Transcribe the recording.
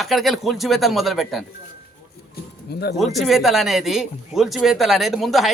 అక్కడికి వెళ్ళి కూల్చివేతలు మొదలు పెట్టండి. కూల్చివేతలు అనేది ముందు.